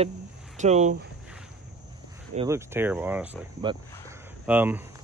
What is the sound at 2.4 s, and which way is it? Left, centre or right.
Speech, centre.